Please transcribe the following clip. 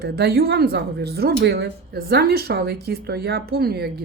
Даю вам заговір. Зробили, замішали тісто. Я пам'ятаю, як